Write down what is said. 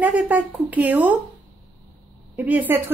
N'avez pas de Cookeo, eh bien cette